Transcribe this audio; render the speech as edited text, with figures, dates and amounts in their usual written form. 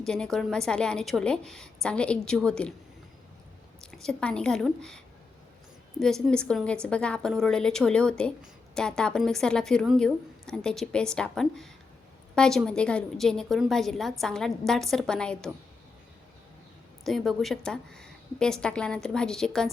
जेणेकरून मसाले आणि छोले चांगले एकजीव होतील. त्याच्यात पाणी घालून व्यवस्थित मिक्स करून घ्यायचं. बघा, आपण उरलेले छोले होते ते आता आपण मिक्सरला फिरून घेऊ आणि त्याची पेस्ट आपण भाजीमध्ये घालू, जेणेकरून भाजीला चांगला दाटसरपणा येतो. तुम्ही बघू शकता, पेस्ट टाकल्यानंतर भाजीची.